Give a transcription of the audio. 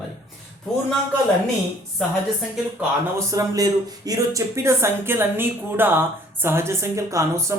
పూర్ణాంకాలన్నీ సహజ సంఖ్యలు కానవసరం లేదు. ఈరోజు చెప్పిన సంఖ్యలన్నీ కూడా సహజ సంఖ్యలు కానవసరం.